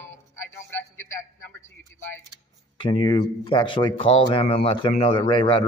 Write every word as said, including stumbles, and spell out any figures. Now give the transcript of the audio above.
I don't, but I can get that number to you if you'd like. Can you actually call them and let them know that Ray Rodriguez